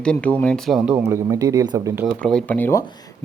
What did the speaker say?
Within 2 மினிட்ஸில் வந்து உங்களுக்கு மெட்டீரியல்ஸ் அப்படின்றத ப்ரொவைட் பண்ணிடுவோம்.